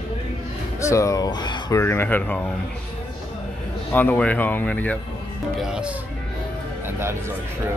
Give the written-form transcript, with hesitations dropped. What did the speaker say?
So we're gonna head home. On the way home, I'm gonna get gas, and that is our trip.